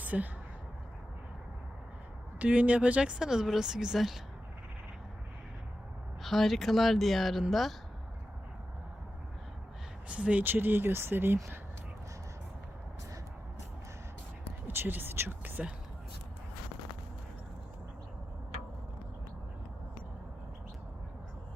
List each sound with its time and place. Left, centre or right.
0.0 s a sound: right
2.4 s speech: right; by 4.2 s centre
6.2 s speech: centre
10.1 s speech: right
10.4 s speech: right
14.7 s speech: right